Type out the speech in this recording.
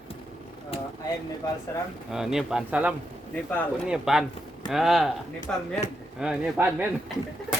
I am Nepal Saram. เออเนปาลสลัม Nepal. คนเนปาลเออ Nepal man. เออเนปาลแม่น.